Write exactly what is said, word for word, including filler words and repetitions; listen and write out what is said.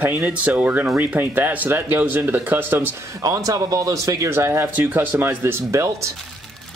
Painted, so we're going to repaint that. So that goes into the customs. On top of all those figures, I have to customize this belt.